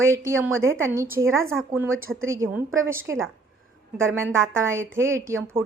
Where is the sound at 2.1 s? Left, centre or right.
Right.